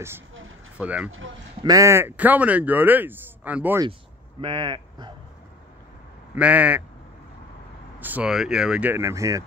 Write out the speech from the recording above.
For them. Meh, coming in, girlies and boys. Meh. Meh. So yeah, we're getting them here.